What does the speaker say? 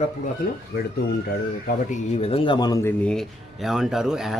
అప్పుడు అతను వెడుతూ ఉంటాడు. కాబట్టి ఈ విధంగా మనం దీన్ని ఏమంటారు?